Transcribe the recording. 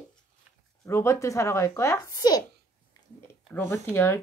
로버트 사러 갈 거야? 10. 로버트 10.